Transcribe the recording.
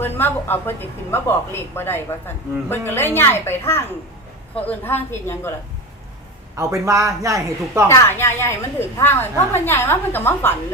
พิ่นมาบอกเอาเพิ่นสิขึ้นมาบอกเลขบ่ได้ว่าซั่นเพิ่นก็เลยย้ายไปทางเขาเอิ้นทางทิศหยังก็ล่ะ เอาเป็นว่าง่ายให้ถูกต้อง จ้าย้ายให้มันถึงทางเลยเพราะเพิ่นย้ายมาเพิ่นก็มาฝัน